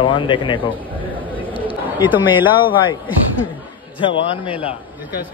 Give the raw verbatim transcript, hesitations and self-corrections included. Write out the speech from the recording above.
जवान देखने को। ये तो मेला हो भाई, जवान मेला।